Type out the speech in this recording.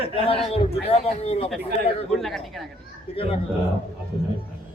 त्यांचा.